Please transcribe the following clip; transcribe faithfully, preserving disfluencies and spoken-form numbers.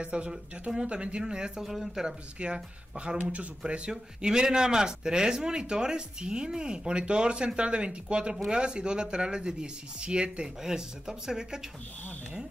De estado sólido. Ya todo el mundo también tiene unidad de estado sólido de un tera, pues es que ya bajaron mucho su precio. Y miren nada más, tres monitores tiene. Monitor central de veinticuatro pulgadas y dos laterales de diecisiete. Oye, ese setup se ve cachondón, ¿eh?